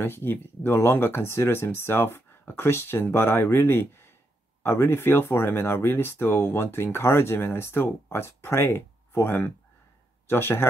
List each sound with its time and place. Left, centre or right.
0.0 s speech: left